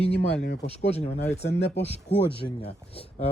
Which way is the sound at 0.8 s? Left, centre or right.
Left.